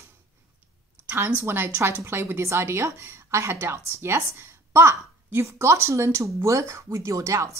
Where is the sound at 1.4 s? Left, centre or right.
Right.